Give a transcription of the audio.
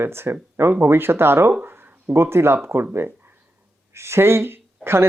রয়েছে এবং ভবিষ্যতে আরও গতি লাভ করবে। সেইখানে।